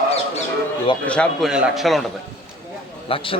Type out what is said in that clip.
ఈ ఒక్క షాప్ కొన్ని లక్షలు ఉంటుంది, లక్షలు.